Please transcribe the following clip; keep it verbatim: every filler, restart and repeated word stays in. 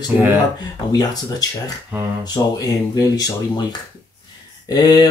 Yeah. And we had to the check. Mm. So, um, really sorry, Mike. Uh,